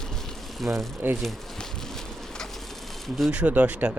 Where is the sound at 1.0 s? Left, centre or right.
Right.